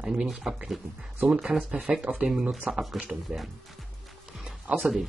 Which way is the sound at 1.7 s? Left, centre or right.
Right.